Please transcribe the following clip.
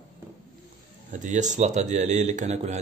هذه هي السلطة ديالي اللي كناكلها.